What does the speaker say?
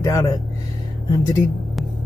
Doubt it. Did he?